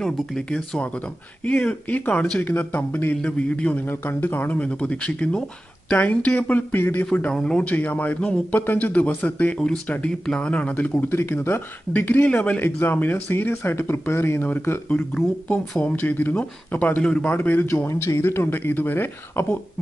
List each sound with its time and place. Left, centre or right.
0.0 s a man's voice: centre
4.0 s a man's voice: left
7.3 s speech: centre
7.7 s a man's voice: left
10.2 s speech: centre
10.7 s a man's voice: left; by 17.3 s centre
17.3 s a man's voice: left
17.8 s speech: left